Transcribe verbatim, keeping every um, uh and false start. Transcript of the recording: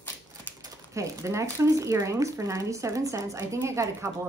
Okay, the next one is earrings for ninety-seven cents. I think I got a couple